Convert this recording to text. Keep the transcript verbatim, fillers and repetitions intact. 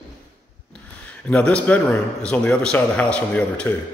And now this bedroom is on the other side of the house from the other two.